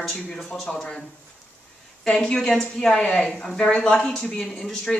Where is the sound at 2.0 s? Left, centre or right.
Centre.